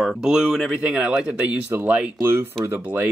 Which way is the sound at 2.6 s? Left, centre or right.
Right.